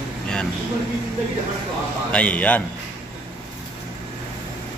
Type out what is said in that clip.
Yan. Ayan.